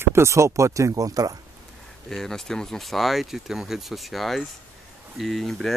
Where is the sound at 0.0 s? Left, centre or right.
Right.